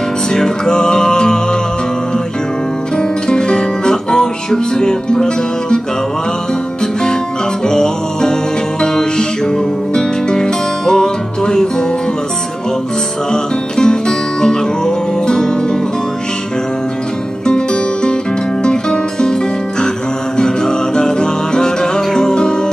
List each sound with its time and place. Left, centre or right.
0.3 s music: centre
3.0 s music: centre
7.6 s music: centre
9.9 s music: centre
13.3 s music: centre
17.5 s music: left
20.3 s music: centre